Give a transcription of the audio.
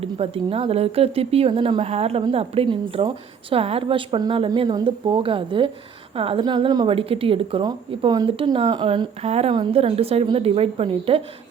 அப்படின்னு பார்த்தீங்கன்னா, அதில் இருக்கிற திப்பி வந்து நம்ம ஹேரில் வந்து அப்படியே நின்றோம். So hair wash பண்ணாலுமே அது வந்து போகாது. அதனால தான் நம்ம வடிகட்டி எடுக்கிறோம். இப்போ வந்துட்டு நான் ஹேரை வந்து ரெண்டு சைடு வந்து டிவைட் பண்ணிவிட்டு.